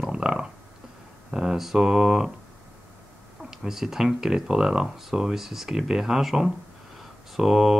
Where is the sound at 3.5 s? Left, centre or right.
Centre.